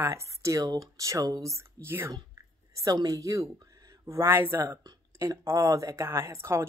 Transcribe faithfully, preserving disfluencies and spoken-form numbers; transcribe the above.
Still chose you. So may you rise up in all that God has called